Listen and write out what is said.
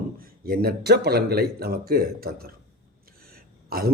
எண்ணற்ற பலன்களை நமக்கு தந்துடும். அது.